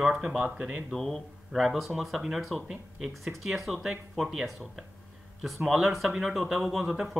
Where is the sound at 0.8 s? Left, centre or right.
Centre.